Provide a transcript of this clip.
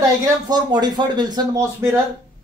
Diagram for modified Wilson Moss mirror.